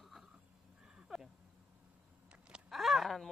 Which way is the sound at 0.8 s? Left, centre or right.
Centre.